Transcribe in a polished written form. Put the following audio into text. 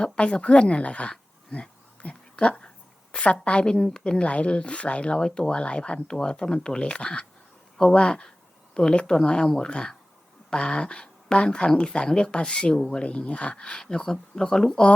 ไปกับเพื่อนนั่นแหละค่ะ ก็ สัตว์ตายเป็นหลายหลายร้อยตัวหลายพันตัวถ้ามันตัวเล็กอะค่ะเพราะว่า ตัวเล็กตัวน้อยเอาหมดค่ะ ปลาบ้านทางอีสานเรียกปลาซิวอะไรอย่างเงี้ยค่ะแล้วก็ลูกอ๊อ